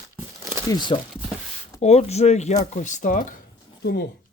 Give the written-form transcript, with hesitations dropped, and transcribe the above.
І все. Отже, якось так. Тому.